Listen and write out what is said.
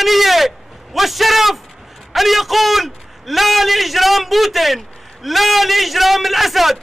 والشرف أن يقول لا لإجرام بوتين، لا لإجرام الأسد.